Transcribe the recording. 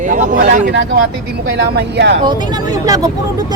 Ako kung wala kang ginagawa, te, di mo kailangan mahiya. Oh, tingnan mo yung vlog ko, puro Duterte.